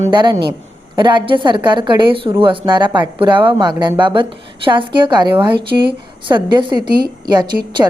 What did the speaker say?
आमदारांनी राज्य सरकारकडे सुरू असणारा पाठपुरावा, मागण्यांबाबत शासकीय कार्यवाहीची सद्यस्थिती याची चर्चा.